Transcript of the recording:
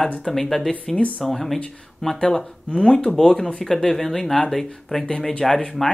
E também da definição. Realmente uma tela muito boa que não fica devendo em nada aí para intermediários mais.